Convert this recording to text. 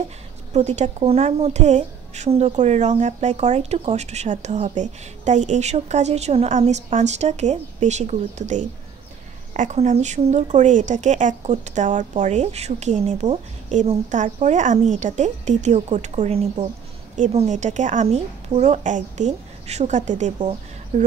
প্রতিটা কোণার মধ্যে সুন্দর করে রং অ্যাপ্লাই করা একটু কষ্টসাধ্য হবে, তাই এইসব কাজের জন্য আমি স্পাঞ্জটাকে বেশি গুরুত্ব দেই। এখন আমি সুন্দর করে এটাকে এক কোট দেওয়ার পরে শুকিয়ে নেব এবং তারপরে আমি এটাতে দ্বিতীয় কোট করে নিব এবং এটাকে আমি পুরো একদিন শুকাতে দেব।